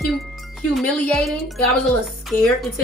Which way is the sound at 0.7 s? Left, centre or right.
Centre.